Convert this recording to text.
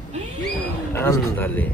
Ándale.